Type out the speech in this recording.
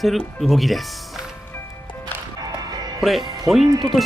せる動きです。これポイントとし